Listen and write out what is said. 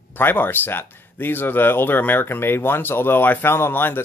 Prybar set. These are the older American-made ones, although I found online that